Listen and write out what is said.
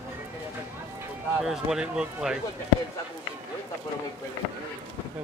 Here's what it looked like.